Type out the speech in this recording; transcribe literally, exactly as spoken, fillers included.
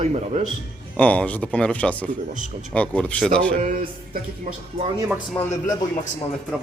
Timera, wiesz? O, że do pomiarów czasu. Tutaj masz kącik. O kurde, przyda się. Stał, e, tak jaki masz aktualnie, maksymalne w lewo i maksymalne w prawo.